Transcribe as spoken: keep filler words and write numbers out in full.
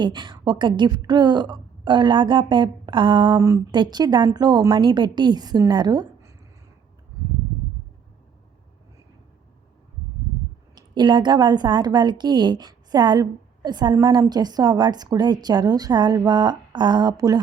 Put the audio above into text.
ఒక గిఫ్ట్ లాగా పే తెచ్చి దాంట్లో మనీ పెట్టి ఇస్తున్నారు. ఇలాగా వాళ్ళ సార్ వాళ్ళకి శాల్ సన్మానం చేస్తూ అవార్డ్స్ కూడా ఇచ్చారు. శాల్వా, పులిహోర.